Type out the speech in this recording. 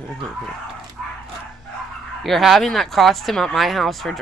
You're having that costume at my house for